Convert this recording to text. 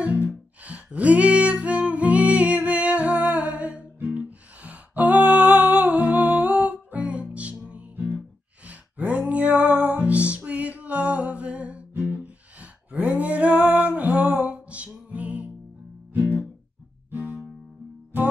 Leaving me behind. Oh, bring it to me. Bring your sweet loving. Bring it on home to me.